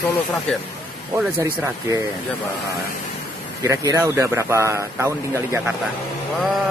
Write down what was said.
Solo Sragen. Oh, dari Sragen. Iya, Pak. Kira-kira udah berapa tahun tinggal di Jakarta?